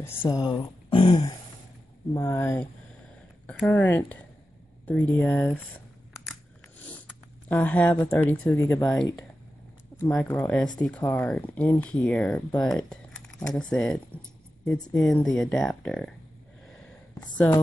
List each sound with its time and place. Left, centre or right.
0.0 s speech: centre
7.4 s speech: centre